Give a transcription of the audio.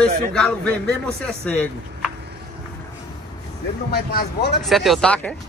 Se o galo vem mesmo ou se é cego. Ele não mete nas bolas. Isso é teu taco, é?